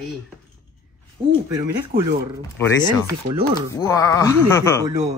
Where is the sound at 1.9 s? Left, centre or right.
Right.